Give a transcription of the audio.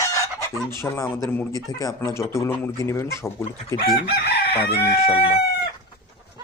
তো ইনশাল্লাহ আমাদের মুরগি থেকে আপনারা যতগুলো মুরগি নেবেন সবগুলো থেকে ডিম পাবেন ইনশাল্লাহ।